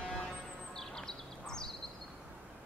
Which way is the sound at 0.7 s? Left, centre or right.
Centre.